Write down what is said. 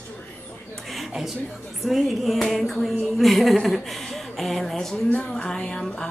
As you know, it's me again, Queen. And as you know, I am.